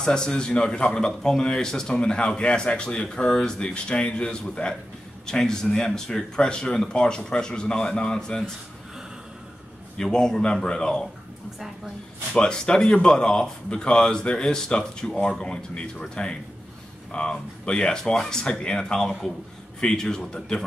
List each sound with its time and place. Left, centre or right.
0.0 s a man's voice: centre
9.9 s a man's voice: centre
12.4 s a man's voice: centre
18.1 s a man's voice: centre
18.4 s a man's voice: centre